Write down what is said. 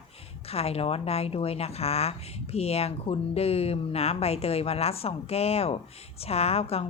คลายร้อนได้ด้วยนะคะ เพียงคุณดื่มน้ำใบเตยวันละ2แก้ว เช้ากลาง